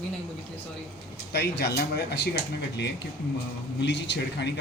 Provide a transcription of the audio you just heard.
मी नाही बघितले, सॉरी. ताई, जालन्यामध्ये अशी घटना घडली आहे की मुलीची छेडखानी.